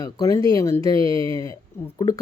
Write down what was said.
குழந்தைய வந்து கொடுக்க.